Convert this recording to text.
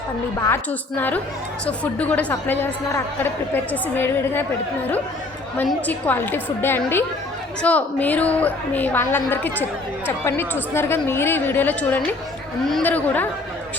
అన్ని బాగా చూస్తున్నారు. సో ఫుడ్ కూడా సప్లై చేస్తున్నారు, అక్కడే ప్రిపేర్ చేసి వేడివేడిగా పెడుతున్నారు. మంచి క్వాలిటీ ఫుడ్డే అండి. సో మీరు మీ వాళ్ళందరికీ చెప్పండి. చూస్తున్నారుగా మీరే ఈ వీడియోలో చూడండి, అందరూ కూడా.